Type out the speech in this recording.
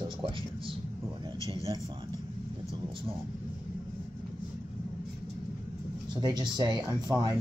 Those questions. Oh, I gotta change that font. That's a little small. So they just say, I'm fine.